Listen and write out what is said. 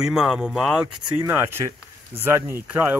Imamo malkice, inače zadnji kraj.